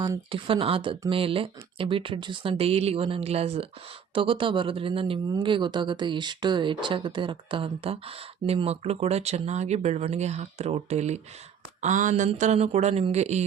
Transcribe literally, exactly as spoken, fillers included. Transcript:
Tiffin ಆದ ಮೇಲೆ beetroot ಜ್ಯೂಸನ್ನ daily ಒಂದೊಂದು ಗ್ಲಾಸ್ ತೊಗೋತಾ ಬರೋದ್ರಿಂದ ನಿಮಗೆ ಗೊತ್ತಾಗುತ್ತೆ ಎಷ್ಟು ಹೆಚ್ಚಾಗುತ್ತೆ ರಕ್ತ ಅಂತ. ನಿಮ್ಮ ಮಕ್ಕಳು ಕೂಡ ಚೆನ್ನಾಗಿ ಬೆಳವಣಿಗೆ ಆಗ್ತಾರೆ ಹೊಟ್ಟೆಯಲ್ಲಿ. ಆ ನಂತರನೂ ಕೂಡ ನಿಮಗೆ ಈ.